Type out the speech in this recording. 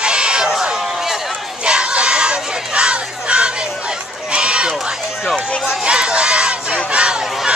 So I think, yeah, but we'll go to the beach for a couple of days Go. Go. and we'll watch the weather.